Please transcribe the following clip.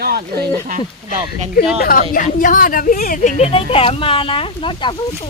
ยอดเลยนะคะ ดอกกัน คือย อดเลย ดอกยันยอดนะพี่สิ่งที่ได้แถมมานะ นอกจากผู้